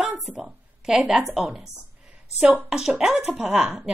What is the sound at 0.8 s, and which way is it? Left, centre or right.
Speech, centre.